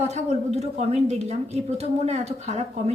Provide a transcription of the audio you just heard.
কথা বলবো, দুটো কমেন্ট দেখলাম, এই প্রথম মনে হয় এত খারাপ কমেন্ট।